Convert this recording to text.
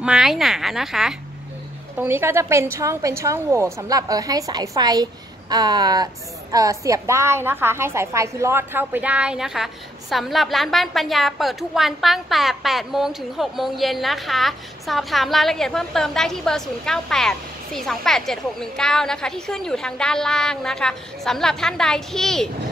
ไม้หนานะคะ ตรงนี้ก็จะเป็นช่องโหว่สำหรับให้สายไฟ เสียบได้นะคะ ให้สายไฟคือลอดเข้าไปได้นะคะสำหรับร้านบ้านปัญญาเปิดทุกวันตั้งแต่ 8 โมงถึง 6 โมงเย็นนะคะ สอบถามรายละเอียดเพิ่มเติมได้ที่เบอร์ 098 428 7619 นะคะ ที่ขึ้นอยู่ทางด้านล่างนะคะสำหรับท่านใดที่